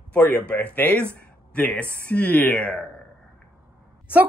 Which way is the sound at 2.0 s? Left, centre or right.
Left.